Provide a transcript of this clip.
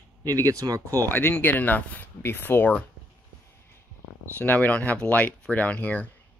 Need to get some more coal. I didn't get enough before, so now we don't have light for down here.